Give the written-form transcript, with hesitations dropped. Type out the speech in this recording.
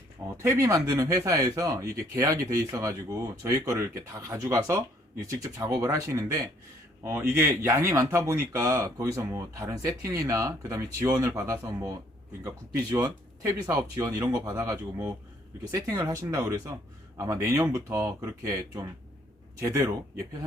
퇴비 만드는 회사에서 이게 계약이 돼 있어 가지고 저희 거를 이렇게 다 가져가서 직접 작업을 하시는데, 이게 양이 많다 보니까 거기서 뭐 다른 세팅이나 그 다음에 지원을 받아서 뭐 그러니까 국비 지원, 퇴비 사업 지원 이런 거 받아가지고 뭐 이렇게 세팅을 하신다 그래서 아마 내년부터 그렇게 좀 제대로